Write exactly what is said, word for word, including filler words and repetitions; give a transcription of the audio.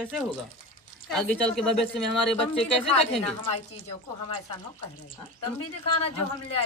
कैसे होगा? आगे चल के भविष्य में हमारे बच्चे कैसे देखेंगे? हमारी चीजों को हम ऐसा न कह रहे हैं, तुम भी दिखाना जो हम ले।